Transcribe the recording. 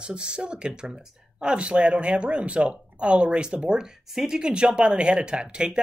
Of silicon from this. Obviously, I don't have room, so I'll erase the board. See if you can jump on it ahead of time. Take that.